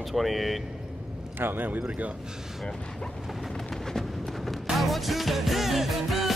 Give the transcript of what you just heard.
28. Oh man, we better go. Yeah. I want you to hit it.